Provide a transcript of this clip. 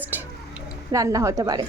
রান্না হতে পারে।